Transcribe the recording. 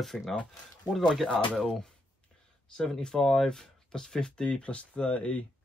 Everything now. What did I get out of it all? 75 plus 50 plus 30.